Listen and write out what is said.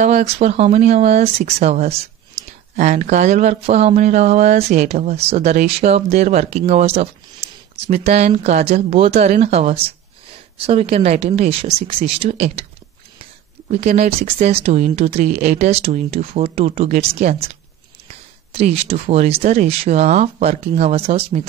Works for how many hours? 6 hours. And Kajal worked for how many hours? 8 hours. So the ratio of their working hours of Smita and Kajal both are in hours. So we can write in ratio 6:8. We can write 6 as 2 into 3, 8 as 2 into 4, 2 2 gets cancelled. 3:4 is the ratio of working hours of Smita.